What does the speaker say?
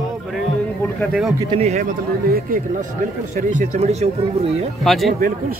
Breeding bull का देखो कितनी है, मतलब एक एक नस बिल्कुल शरीर से चमड़ी से ऊपर उभर रही है। हाँ जी। और बिल्कुल।